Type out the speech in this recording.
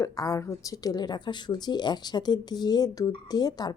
আর হচ্ছে টেলে রাখা সুজি একসাথে দিয়ে দুধ দিয়ে তারপর।